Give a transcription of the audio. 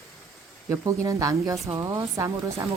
몇 포기는 남겨서 쌈으로 싸.